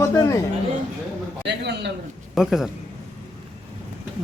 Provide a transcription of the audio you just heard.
Okay sir.